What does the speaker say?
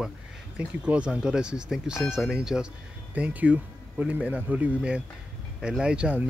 Thank you, gods and goddesses. Thank you, saints and angels. Thank you, holy men and holy women, Elijah and